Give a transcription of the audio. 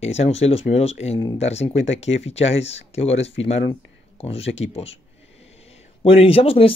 Sean ustedes los primeros en darse en cuenta qué fichajes, qué jugadores firmaron con sus equipos. Bueno, iniciamos con